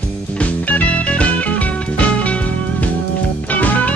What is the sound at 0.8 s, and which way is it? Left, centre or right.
Music, left.